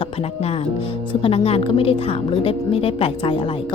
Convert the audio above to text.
กับพนักงาน ซึ่งพนักงานก็ไม่ได้ถามหรือไม่ได้แปลกใจอะไร